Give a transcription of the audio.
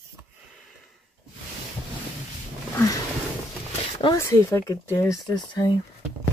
I want to see if I could do this this time.